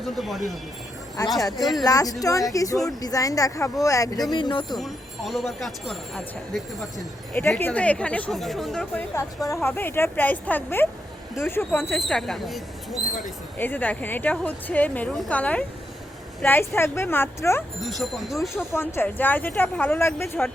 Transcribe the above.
পর্যন্ত বডি হবে। আচ্ছা, তো লাস্ট অন কিছু ডিজাইন দেখাবো, একদমই নতুন। অল ওভার কাজ করা। আচ্ছা। দেখতে পাচ্ছেন। এটা কিন্তু এখানে খুব সুন্দর করে কাজ করা হবে। এটার প্রাইস থাকবে 250 টাকা। এই যে দেখেন, এটা হচ্ছে maroon colour, price থাকবে মাত্র 250। 250। যার যেটা ভালো লাগবে ঝট।